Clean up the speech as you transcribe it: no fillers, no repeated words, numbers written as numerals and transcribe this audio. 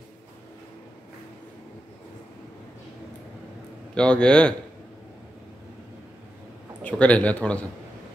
क्या हो गया? शुक्र है लिया थोड़ा सा।